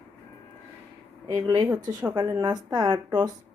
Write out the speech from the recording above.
এগুলোই হচ্ছে সকালের নাস্তা। আর টস।